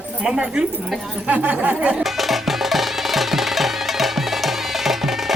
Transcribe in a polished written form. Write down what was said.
Man maa gën.